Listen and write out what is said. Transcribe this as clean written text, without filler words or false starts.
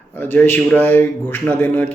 जय शिवराय घोषणा देणं.